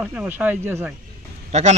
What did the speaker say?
সাহায্য চাই। টাকা।